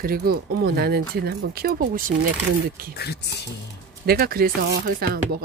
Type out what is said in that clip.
그리고 어머 나는 쟤는 한번 키워보고 싶네 그런 느낌. 그렇지. 내가 그래서 항상 뭐가.